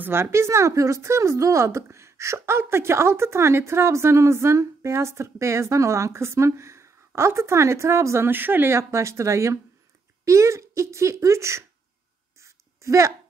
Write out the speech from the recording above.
Var. Biz ne yapıyoruz? Tığımızı doladık. Şu alttaki 6 tane trabzanımızın beyazdan olan kısmın 6 tane trabzanı şöyle yaklaştırayım. 1, 2, 3 ve